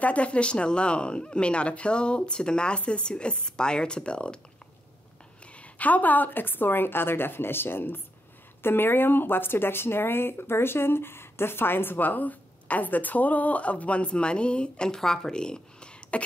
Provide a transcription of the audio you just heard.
That definition alone may not appeal to the masses who aspire to build. How about exploring other definitions? The Merriam-Webster Dictionary version defines wealth as the total of one's money and property, a